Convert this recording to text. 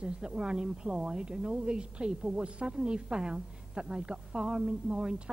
That were unemployed, and all these people were suddenly found that they'd got far more intelligent.